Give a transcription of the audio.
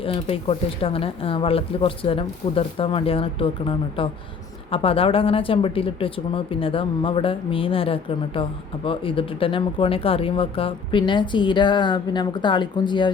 പൊയ്ക്കോട്ടെ ഇഷ്ടം അങ്ങനെ വെള്ളത്തിൽ കുറച്ച് നേരം കുതിർത്താൻ വേണ്ടി അങ്ങനെ ഇട്ട് വെക്കണതാണ് കേട്ടോ. അപ്പോൾ അതവിടെ അങ്ങനെ ചെമ്പട്ടിയിലിട്ട് വെച്ചിക്കണു. പിന്നെ അത് അമ്മ ഇവിടെ മീൻ നേരാക്കണം കേട്ടോ. അപ്പോൾ ഇതിട്ടിട്ട് തന്നെ നമുക്ക് വേണമെങ്കിൽ കറിയും വെക്കാം. പിന്നെ ചീര പിന്നെ നമുക്ക് താളിക്കും ചെയ്യാം.